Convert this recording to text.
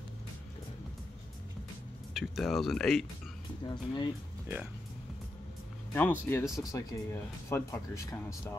2008. 2008. Yeah. It almost, yeah, this looks like a Fudpuckers kind of style.